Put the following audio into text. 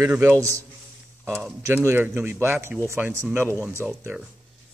Valves generally are going to be black. You will find some metal ones out there.